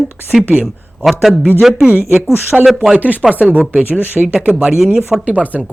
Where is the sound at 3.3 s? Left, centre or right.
Right.